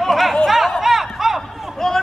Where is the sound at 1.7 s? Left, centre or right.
Centre.